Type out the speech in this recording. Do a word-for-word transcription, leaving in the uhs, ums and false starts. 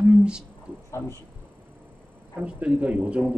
삼십 도. 삼십. 삼십 도니까 요 정도.